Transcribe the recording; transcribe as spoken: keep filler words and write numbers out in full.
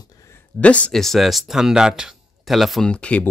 This is a standard telephone cable.